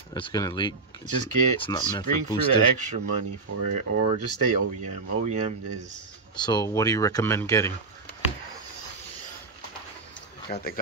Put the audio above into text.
It's gonna leak. Just get It's not meant for spring for the extra money for it, or just stay OEM. OEM is. So what do you recommend getting? Got the.